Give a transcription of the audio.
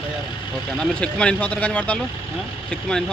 Okay అన్న, మీరు శక్తిమాన్ ఎన్ని సంవత్సరాలు కానీ పడతారు? శక్తిమాన్ ఎన్ని?